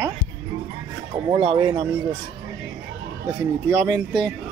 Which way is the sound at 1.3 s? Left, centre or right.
Right.